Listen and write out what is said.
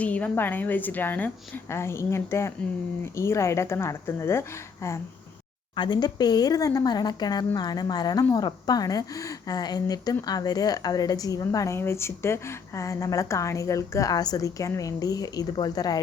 ജീവൻ പണയം വെച്ചിട്ടാണ് ഇങ്ങനത്തെ ഈ റൈഡൊക്കെ നടത്തുന്നത്. അതിന്റെ പേര് തന്നെ മരണക്കിണർ എന്നാണ്. മരണം ഉറപ്പാണ്. എന്നിട്ടും അവർ അവരുടെ ജീവൻ പണയം വെച്ചിട്ട് നമ്മളെ കാണികൾക്ക് ആസ്വദിക്കാൻ വേണ്ടി ഇതുപോലത്തെ.